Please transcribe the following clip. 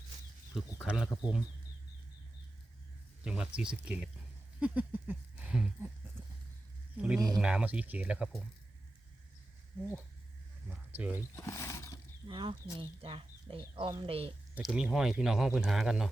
เพื่อกุขันแล้วครับผม จังหวัดศรีสะเกษ ทุรินทร์มุ่งหน้ามาศรีสะเกษแล้วครับผม โอ้ มาเจย เอานี่จ้ะได้ออมได้ แต่ก็มีห้อยพี่น้องห้องเพิ่นหากันเนาะ